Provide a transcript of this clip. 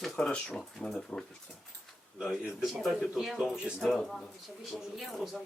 Це хорошо, ми не проти цього. Да, із депутатів тут в тому числі. Да. Іванович, аби ще євро.